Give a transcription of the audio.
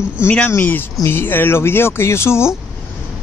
Mira los videos que yo subo.